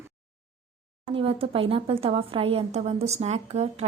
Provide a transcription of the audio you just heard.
ನಾನಿವತ್ತು ಪೈನಾಪಲ್ ತವಾ ಫ್ರೈ ಅಂತ ಒಂದು ಸ್ನ್ಯಾಕ್ ಟ್ರೈ.